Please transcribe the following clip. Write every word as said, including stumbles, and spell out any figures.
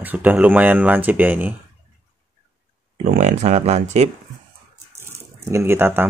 Sudah lumayan lancip ya ini, lumayan sangat lancip. Mungkin kita tambah.